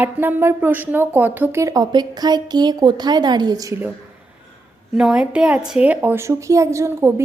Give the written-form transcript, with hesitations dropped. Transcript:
8 নম্বর প্রশ্ন, কথকের অপেক্ষায় কে কোথায় দাঁড়িয়েছিল? 9-তে আছে, অসুখী একজন কবি।